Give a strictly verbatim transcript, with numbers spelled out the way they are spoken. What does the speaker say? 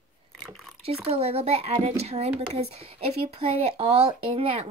Just a little bit at a time, because if you put it all in at